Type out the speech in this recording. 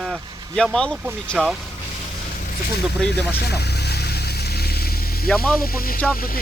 Я мало помічав. Секунду, приїде машина. Я мало помічав до тих.